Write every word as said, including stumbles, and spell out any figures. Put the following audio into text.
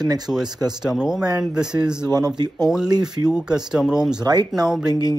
X O S custom ROM, and this is one of the only few custom ROMs right now bringing